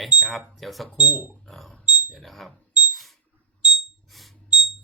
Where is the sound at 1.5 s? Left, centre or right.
Centre.